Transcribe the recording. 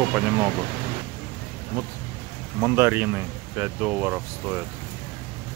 Понемногу. Вот мандарины 5 долларов стоят.